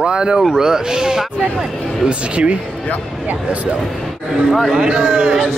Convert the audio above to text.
Rhino Rush. This is Kiwi? Yeah. Yeah. That's that one. All right.